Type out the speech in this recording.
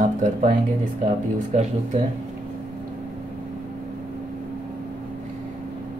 आप कर पाएंगे, जिसका आप यूज़ कर सकते हैं।